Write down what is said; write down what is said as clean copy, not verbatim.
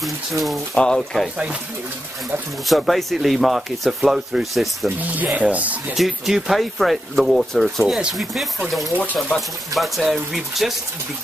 Into Oh, okay. outside drain, and that moves. So basically, Mark, it's a flow-through system. Yes. Yeah. Do you pay for the water at all? Yes, we pay for the water, but we've just